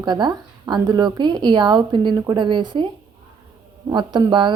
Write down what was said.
కదా, అందులోకి ఈ ఆవు పిండిని కూడా వేసి మొత్తం బాగా.